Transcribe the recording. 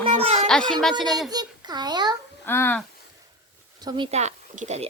아, 신발 신어. 집 가요? 좀 이따 기다려.